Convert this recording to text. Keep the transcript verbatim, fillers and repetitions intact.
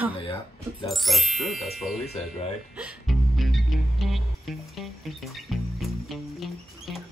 Yeah, that's, that's true. That's what we said, right?